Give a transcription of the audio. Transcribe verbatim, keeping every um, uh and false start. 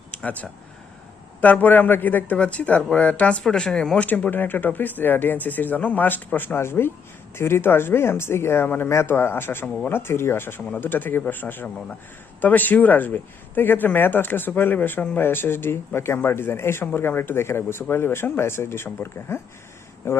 আচ্ছা, তারপরে আমরা কি দেখতে পাচ্ছি? তারপরে ট্রান্সপোর্টেশনের মোস্ট ইম্পর্টেন্ট একটা টপিক ডিএনসিসির জন্য, মাস্ট প্রশ্ন আসবেই, থিওরি তো আসবেই, এমসি মানে ম্যাথও আসার সম্ভাবনা, থিওরিও আসার সম্ভাবনা, দুটা থেকে প্রশ্ন আসার সম্ভাবনা, তবে শিওর আসবে। তো এই ক্ষেত্রে ম্যাথ আসলে সুপার এলিভেশন বা এসএসডি বা ক্যাম্বার ডিজাইন এই সম্পর্কে আমরা একটু দেখে রাখবো, সুপার এলিভেশন বা এসএসডি সম্পর্কে, হ্যাঁ, এগুলো।